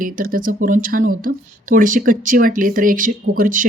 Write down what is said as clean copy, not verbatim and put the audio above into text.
तर त्याचं पुरण छान होतं. थोडीशी कच्ची वाटली तर एक कुकरची.